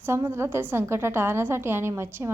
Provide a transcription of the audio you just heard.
समुद्रातील संकट टाळण्यासाठी आणि मच्छीमार.